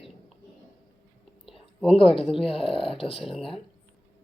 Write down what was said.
உங்கள் வட்டத்துக்குரிய அட்ரஸ் எழுதுங்க.